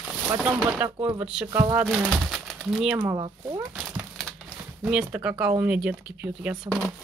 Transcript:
Потом вот такое вот шоколадное не молоко. Вместо какао у меня детки пьют, я сама.